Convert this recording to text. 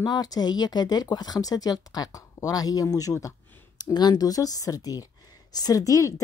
النار حتى هي كذلك واحد 5 ديال الدقائق وراه هي موجودة. غندوزو للسرديل. السرديل.